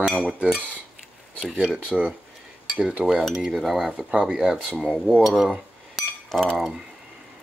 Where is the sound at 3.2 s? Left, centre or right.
Centre.